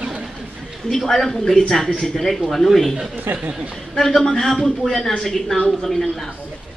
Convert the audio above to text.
Hindi ko alam kung galit sa akin si Direk o ano eh. Talaga maghapon po yan, nasa gitna ho kami ng laot.